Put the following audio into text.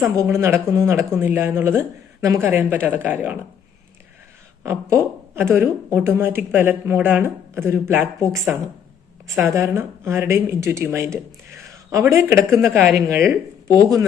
സംഭവങ്ങളും നടക്കുന്നു നടക്കുന്നില്ല എന്നുള്ളത് നമുക്കറിയാൻ പറ്റാത്ത കാര്യമാണ്. അപ്പോൾ അതൊരു ഓട്ടോമാറ്റിക് പൈലറ്റ് മോഡാണ്, അതൊരു ബ്ലാക്ക് ബോക്സ് ആണ്. സാധാരണ ആരുടെയും ഇൻറ്റ്യൂറ്റീവ് മൈൻഡ്. അവിടെ കിടക്കുന്ന കാര്യങ്ങൾ പോകുന്നത്.